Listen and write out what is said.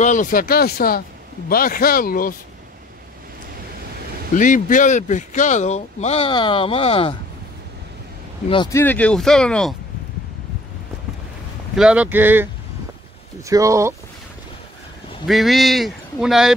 Llevarlos a casa, bajarlos, limpiar el pescado. Mamá, ¿nos tiene que gustar o no? Claro que yo viví una